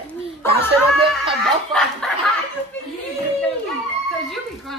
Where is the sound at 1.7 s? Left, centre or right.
Centre.